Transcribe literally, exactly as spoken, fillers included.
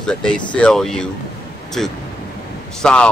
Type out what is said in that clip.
That they sell you to solve.